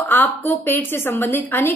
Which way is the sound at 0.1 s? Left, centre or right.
Left.